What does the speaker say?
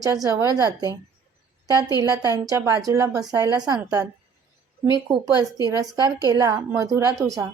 जवळ जाते. त्या तिला त्यांच्या बाजूला बसायला सांगतात. मी खूपच तिरस्कार केला मधुरा तुझा.